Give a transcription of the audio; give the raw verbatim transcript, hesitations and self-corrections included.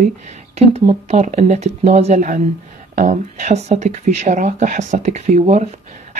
كنت مضطر أن تتنازل عن حصتك في شراكة، حصتك في ورث.